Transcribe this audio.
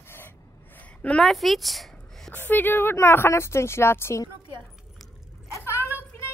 Met mijn fiets. Video wordt, maar we gaan even een stuntje laten zien. Knopje. Even aanlopen.